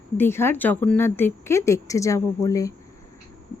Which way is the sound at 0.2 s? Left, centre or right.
Centre.